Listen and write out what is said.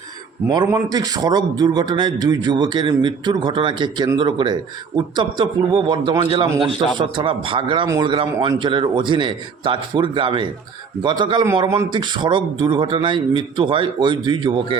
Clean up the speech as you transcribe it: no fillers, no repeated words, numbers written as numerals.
মর্মান্তিক সড়ক দুর্ঘটনায় দুই যুবকের মৃত্যুর ঘটনাকে কেন্দ্র করে উত্তপ্ত পূর্ব বর্ধমান জেলা মন্তেশ্বর থানা ভাগড়া মূলগ্রাম অঞ্চলের অধীনে তাজপুর গ্রামে গতকাল মর্মান্তিক সড়ক দুর্ঘটনায় মৃত্যু হয় ওই দুই যুবকের।